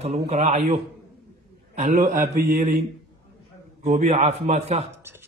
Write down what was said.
Lagu garaacayo, aan loo aaba yeelayn goobiha caafimaadka.